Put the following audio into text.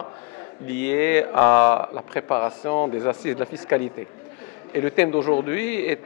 Lié à la préparation des assises de la fiscalité. Et le thème d'aujourd'hui est